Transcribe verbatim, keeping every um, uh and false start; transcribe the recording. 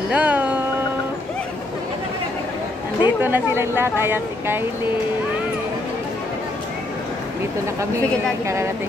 Hello! Andito na silang lahat. Ayan si Kylie. Dito na kami. Sige, Daddy. Kararating.